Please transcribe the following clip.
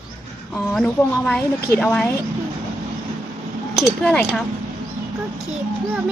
อ๋อ หนูวงเอาไว้ หนูขีดเอาไว้ ขีดเพื่ออะไรครับ ก็ขีดเพื่อไม่